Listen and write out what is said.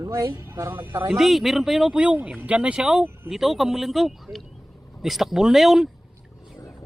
Mo eh, parang nagtaray. Hindi, meron pa yun oh, puyo. Diyan na siya oh. Dito oh, kamulan ko. Stockball na yun.